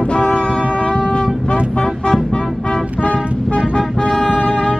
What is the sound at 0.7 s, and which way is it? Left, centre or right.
Wind instrument, left.